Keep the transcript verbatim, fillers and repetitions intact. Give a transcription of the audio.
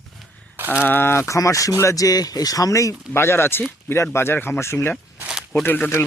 খামার সিমলা যে এই সামনেই বাজার আছে, বিরাট বাজার খামার সিমলা, হোটেল টোটেল।